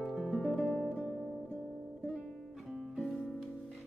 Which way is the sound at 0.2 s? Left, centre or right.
Centre.